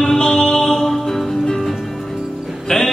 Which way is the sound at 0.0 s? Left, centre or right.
Centre.